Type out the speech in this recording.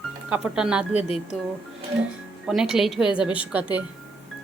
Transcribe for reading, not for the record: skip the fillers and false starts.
কাপড়টা না ধুয়ে দিই তো অনেক লেট হয়ে যাবে শুকাতে।